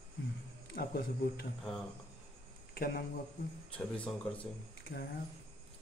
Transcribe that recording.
आपका सपोर्ट था। हाँ। क्या नाम हुआ आपका? छवि शंकर सिंह। क्या है आप?